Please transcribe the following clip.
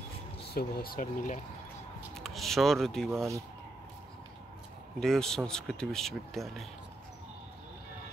शुभ अवसर मिला। सौर दीवार, देव संस्कृति विश्वविद्यालय।